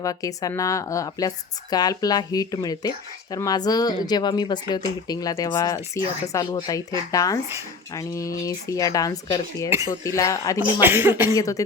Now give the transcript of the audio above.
केसांना, आपल्या स्कॅल्पला हीट मिळते. तर माझं जेव्हा मी बसले होते हिटिंगला, तेव्हा सियाचा चालू होता इथे डान्स आणि सिया डान्स करते. सो तिला आधी मी माझी शूटिंग घेत होते.